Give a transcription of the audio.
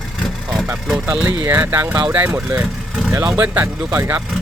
ขอบแบบโรตารี่ฮะดังเบาได้หมดเลย เดี๋ยวลองเบิ้ลตัดดูก่อนครับ